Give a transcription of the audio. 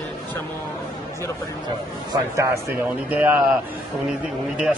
Diciamo, in giro per il mondo. Fantastica, un'idea.